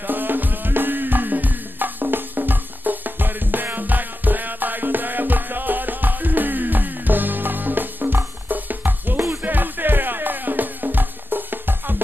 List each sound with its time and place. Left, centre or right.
0.0 s music: right